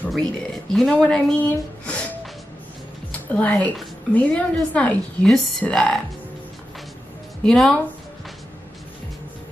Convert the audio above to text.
Treated. You know what I mean? Like, maybe I'm just not used to that, you know?